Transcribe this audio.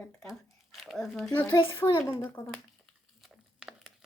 No to jest folia bąbelkowa.